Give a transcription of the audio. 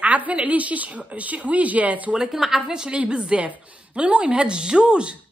عارفين عليه شي حويجات ولكن ما عارفينش عليه بزاف. المهم هاد الجوج.